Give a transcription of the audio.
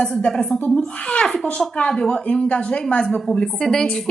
De depressão, todo mundo ficou chocado. Eu engajei mais meu público Se comigo.